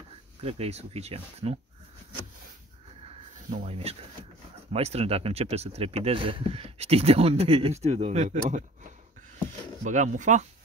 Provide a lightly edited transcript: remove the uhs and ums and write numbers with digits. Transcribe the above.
Cred că e suficient, nu? Nu mai mișcă. Mai strângi dacă începe să trepideze, știi de unde e. Știu de unde acum. Băgam mufa.